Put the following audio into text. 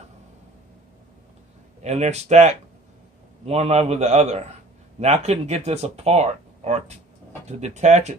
And they're stacked one over the other. Now I couldn't get this apart or to detach it.